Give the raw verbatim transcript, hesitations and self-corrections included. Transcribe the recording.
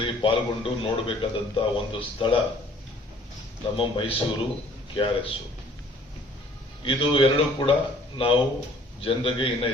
ಪಾಲ್ಗೊಂಡು ನೋಡಬೇಕಾದಂತ ಒಂದು ಸ್ಥಳ ನಮ್ಮ ಮೈಸೂರು K R S. ಇದು ಎರಡು ಕೂಡ ನಾವು ಜನರಿಗೆ ಇನ್ನ.